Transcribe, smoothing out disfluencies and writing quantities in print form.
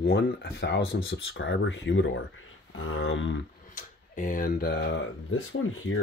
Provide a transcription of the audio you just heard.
1,000 subscriber humidor. This one here